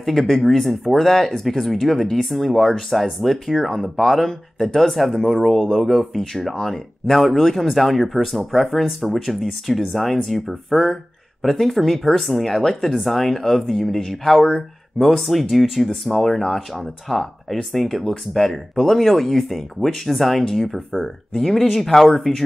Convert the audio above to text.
I think a big reason for that is because we do have a decently large size lip here on the bottom that does have the Motorola logo featured on it. Now it really comes down to your personal preference for which of these two designs you prefer, but I think for me personally, I like the design of the Umidigi Power, mostly due to the smaller notch on the top. I just think it looks better. But let me know what you think. Which design do you prefer? The Umidigi Power features